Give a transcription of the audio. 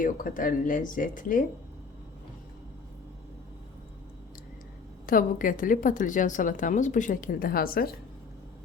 O kadar lezzetli. Tavuk etli patlıcan salatamız bu şekilde hazır.